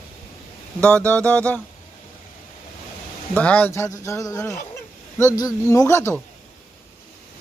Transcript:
দাও দাও দাও দাও। হ্যাঁ, ঝাড়ু ঝাড়ু দাও, ঝাড়ু দাও। নোংরা তো।